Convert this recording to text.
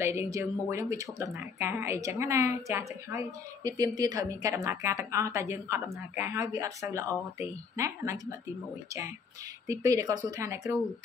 រីរាង្គយើងមួយហ្នឹងវាឈប់ដំណើរការអីចឹងណាចា។ ចឹងហើយវាទាមទារត្រូវមានការដំណើរការទាំងអស់តែយើងអត់ដំណើរការហើយវាអត់សូវល្អទេណា។ អាហ្នឹងចំណុចទី1ចា។ ទី2ដែលគាត់សួរថាអ្នកគ្រូ